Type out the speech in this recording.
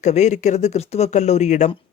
இருக்கிறது கிறிஸ்துவ கல்லூரியிடம்.